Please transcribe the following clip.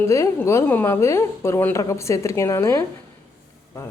வந்து கோதுமை மாவு ஒரு 1.5 கப் சேர்த்துருக்கேன் நான்.